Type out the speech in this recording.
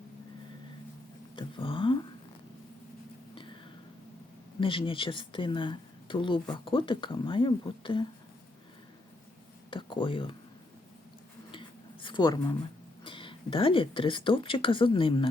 2. Нижня частина тулуба котика має бути такою, з формами. Далі три стовпчика з одним.